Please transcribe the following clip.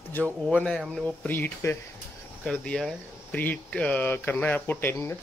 जो ओवन है हमने वो प्री हीट पे कर दिया है। प्री हीट करना है आपको 10 मिनट।